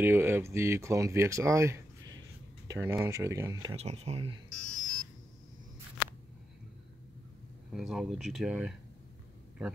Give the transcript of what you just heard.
Video of the cloned VXI. Turn on, show it again, turns on fine. There's all the GTI.